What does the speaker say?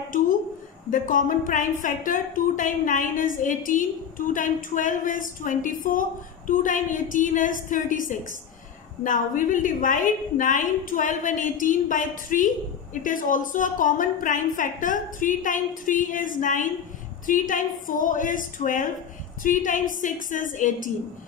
2, the common prime factor. 2 times 9 is 18, 2 times 12 is 24, 2 times 18 is 36. Now we will divide 9, 12 and 18 by 3. It is also a common prime factor. 3 times 3 is 9, 3 times 4 is 12, 3 times 6 is 18.